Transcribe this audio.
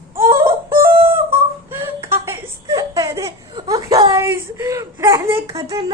Guys, मैंने खतरनाक।